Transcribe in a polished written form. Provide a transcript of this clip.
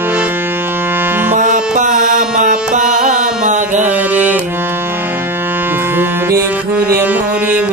মা পা মা পা মাগারে ঘুরে ঘুরে মরি।